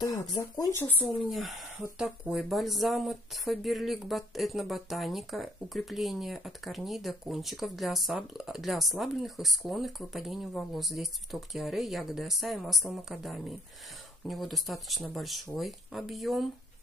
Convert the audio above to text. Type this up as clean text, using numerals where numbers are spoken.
Так, закончился у меня вот такой бальзам от Faberlic Этноботаника. Укрепление от корней до кончиков для ослабленных и склонных к выпадению волос. Здесь цветок тиаре, ягоды асаи, масло макадамии. У него достаточно большой объем.